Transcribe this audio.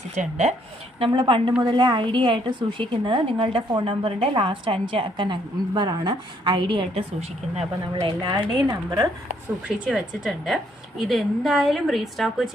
വെച്ചിട്ടുണ്ട്. നമ്മൾ പണ്ട് മുതലേ ID ആയിട്ട് സൂക്ഷിക്കുന്നത് നിങ്ങളുടെ ഫോൺ നമ്പറിന്റെ ലാസ്റ്റ് 5 അക്ക നമ്പറാണ് ID ആയിട്ട് സൂക്ഷിക്കുന്നത്. അപ്പോൾ നമ്മൾ എല്ലാവരുടെയും നമ്പർ സൂക്ഷിച്ച് വെച്ചിട്ടുണ്ട്. ഇതെന്തായാലും റീസ്റ്റോക്ക്.